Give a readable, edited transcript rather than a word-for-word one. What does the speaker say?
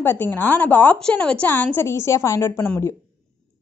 பார்த்தீங்கன்னா நம்ம ஆப்ஷனை வச்சு ஆன்சர் ஈஸியாக ஃபைண்ட் அவுட் பண்ண முடியும்.